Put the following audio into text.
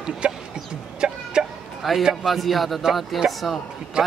Aí, rapaziada, dá uma atenção.